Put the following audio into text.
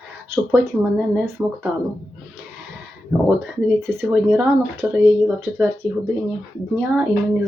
Щоб потім мене не смоктало. От, дивіться, сьогодні ранок, вчора я їла в 4 годині дня, і мені